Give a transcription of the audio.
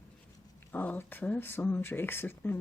6, sonuncu eksiltmemi.